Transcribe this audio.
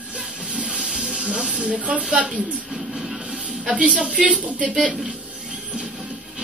Non, tu ne crèves pas, Pete. Appuie sur plus pour TP.